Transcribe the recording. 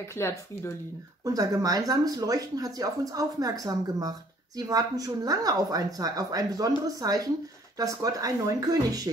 Erklärt Fridolin. Unser gemeinsames Leuchten hat sie auf uns aufmerksam gemacht. Sie warten schon lange auf ein besonderes Zeichen, dass Gott einen neuen König schickt.